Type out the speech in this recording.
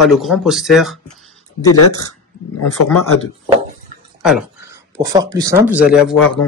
Le grand poster des lettres en format A2. Alors, pour faire plus simple, vous allez avoir donc